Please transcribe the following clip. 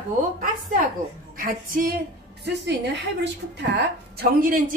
가스하고 같이 쓸 수 있는 하이브리드 쿡탑 전기레인지.